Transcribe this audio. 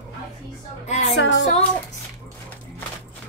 Adding salt.